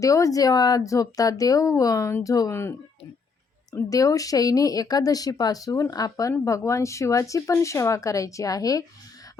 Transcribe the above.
देव जेव्हा झोपतात, देवशयनी एकादशीपासून आपण भगवान शिवाची पण सेवा करायची आहे.